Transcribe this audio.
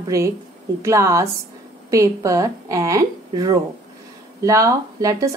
Brick, glass, paper and rope. Now let us